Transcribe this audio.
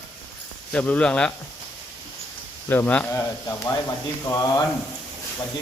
เริ่มรู้เรื่องแล้ว เริ่มแล้ว เออจับไว้หวัดดีก่อนหวัดดี